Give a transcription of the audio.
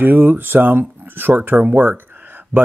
Do some short-term work.